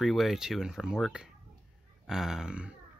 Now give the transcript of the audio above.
Freeway to and from work.